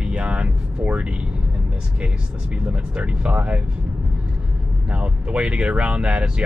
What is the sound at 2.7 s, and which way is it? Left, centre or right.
Speech, right.